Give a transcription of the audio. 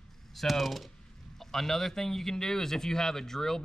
So another thing you can do is if you have a drill